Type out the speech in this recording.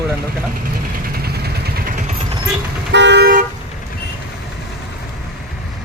చూడండి, ఓకేనా?